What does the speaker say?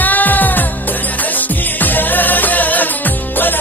أنا هشكي لك.